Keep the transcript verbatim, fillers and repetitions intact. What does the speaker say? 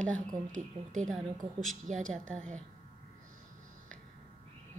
हुकूमती ओहदेदारों को खुश किया जाता है।